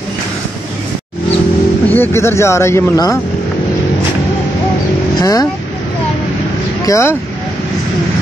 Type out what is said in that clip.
ये किधर जा रहा है ये मुन्ना? हैं क्या?